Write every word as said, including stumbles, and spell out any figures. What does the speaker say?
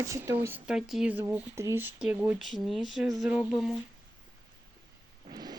Бачите, ось такий звук, трішки гучніше зробимо.